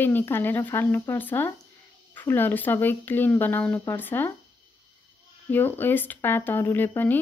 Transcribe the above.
निकालेर फाल्नुपर्छ। फुलहरू सबै क्लिन बनाउनुपर्छ। यो वेस्ट पातहरूले पनि।